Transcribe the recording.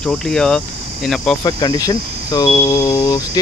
Totally in a perfect condition. So stay.